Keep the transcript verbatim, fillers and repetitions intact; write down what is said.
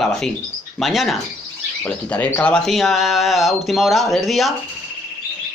Calabacín. Mañana, pues les quitaré el calabacín a, a última hora del día.